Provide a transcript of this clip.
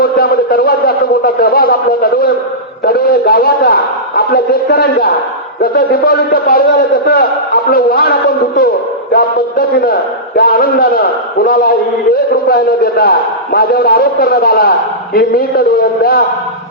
त्यामध्ये सर्वात जास्त मोठा सहभाग आपल्या तडोळे गावाचा, आपल्या शेतकऱ्यांचा. जसं दीपावलीच्या पाडव्याला जसं आपलं वाहन आपण धुतो, त्या पद्धतीनं, त्या आनंदानं कुणालाही एक रुपया न देता माझ्यावर आरोप करण्यात आला की मी तडोळ्यातल्या.